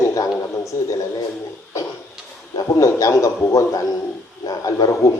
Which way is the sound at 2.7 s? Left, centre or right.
Left.